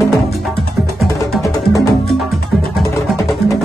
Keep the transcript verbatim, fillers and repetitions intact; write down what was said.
(no speech)